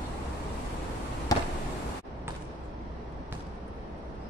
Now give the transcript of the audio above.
(no speech)